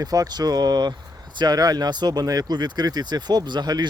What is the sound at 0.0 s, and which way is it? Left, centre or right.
Speech, right.